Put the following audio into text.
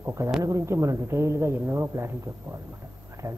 ఒకదాని గురించి మనం డీటెయిల్గా ఎన్నో క్లాసులు చెప్పుకోవాలన్నమాట. అట్లాంటి.